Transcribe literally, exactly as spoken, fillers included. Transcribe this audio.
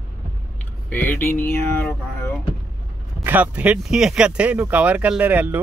पेट ही नहीं है यार, कहाँ है वो? का पेट नहीं है कहते नु कवर कर ले रे अल्लू।